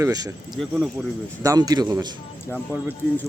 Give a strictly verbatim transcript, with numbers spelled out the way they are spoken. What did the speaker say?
পরিবেশে। যে কোনো পরিবেশ। দাম কীরকমের? দাম পড়বে তিনশো।